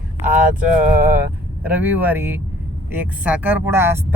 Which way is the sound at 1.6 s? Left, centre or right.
Centre.